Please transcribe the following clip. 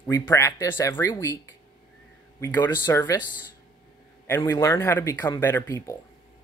We practice every week, we go to service, and we learn how to become better people.